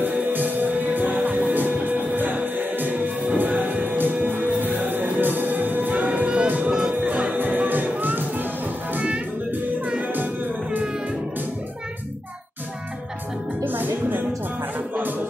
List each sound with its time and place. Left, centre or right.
0.0 s music: right
9.8 s music: right
13.7 s music: right